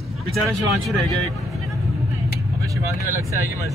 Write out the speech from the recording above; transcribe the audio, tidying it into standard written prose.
बेचारा शिवांशु रह गया एक। अबे शिवांशु अलग से आएगी।